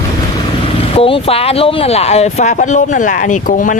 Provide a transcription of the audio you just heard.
กรงฝาลมนั่นล่ะ เออ ฝาพัดลมนั่นล่ะ อันนี้กรงมัน